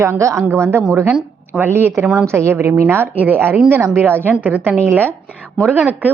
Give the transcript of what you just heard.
அங்கு வந்த முருகன் வள்ளியை திருமணம் செய்ய விரும்பினார். இதை அறிந்த நம்பிராஜன் திருத்தணியில முருகனுக்கு